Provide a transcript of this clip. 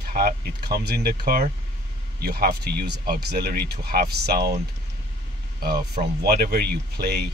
It comes in the car. You have to use auxiliary to have sound from whatever you play.